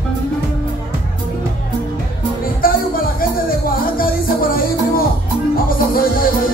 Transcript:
Solitario para la gente de Oaxaca, dice por ahí, primo. Vamos al solitario.